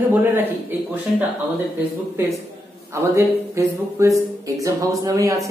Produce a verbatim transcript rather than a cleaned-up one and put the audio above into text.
বলে রাখি, এই কোশ্চেনটা আমাদের ফেসবুক পেজ আমাদের Facebook page exam house নামেই আছে।